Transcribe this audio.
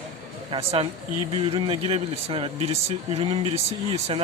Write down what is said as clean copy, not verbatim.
Yani sen iyi bir ürünle girebilirsin. Evet, ürünün birisi iyi. Seni